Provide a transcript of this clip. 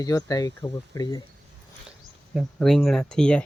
જોતા એવી ખબર પડી જાય. રીંગણા થઈ જાય.